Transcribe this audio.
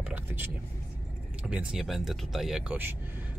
Praktycznie. Więc nie będę tutaj jakoś.